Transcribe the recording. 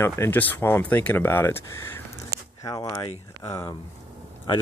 And just while I'm thinking about it, how I